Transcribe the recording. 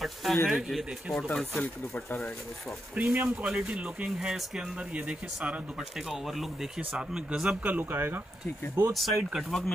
ये देखिए cotton silk दुपट्टा रहेगा दोस्तों, आपको premium quality looking है इसके अंदर। ये देखिए सारा दुपट्टे का ओवरलुक देखिए, साथ में गजब का लुक आएगा। ठीक है, both side cutwork.